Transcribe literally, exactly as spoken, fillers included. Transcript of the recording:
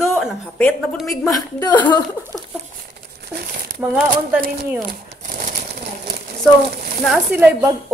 Nang hapit na pud mig McDo. Mga unta ninyo. So, naa sila'y bag.